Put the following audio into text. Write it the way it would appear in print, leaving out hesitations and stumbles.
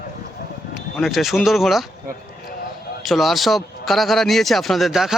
অনেকটা সুন্দর ঘোড়া। চলো আর সব কারা কারা নিয়েছে আপনাদের দেখা।